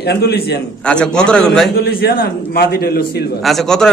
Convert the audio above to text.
Andalusian. আচ্ছা, কত রাখবেন ভাই? অ্যান্ডালুসিয়ান আর মাদিটা হলো সিলভার। আচ্ছা, কত?